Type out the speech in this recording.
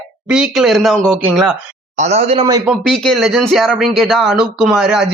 பீக்ல இருந்தவங்க, ஓகேங்களா? அதாவது நம்ம இப்போ பிகே லெஜெண்ட்ஸ் யார் அப்படின்னு கேட்டா அனூப் குமார்,